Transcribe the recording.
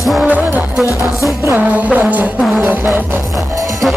Nachten als ik droom dat je moeder met me.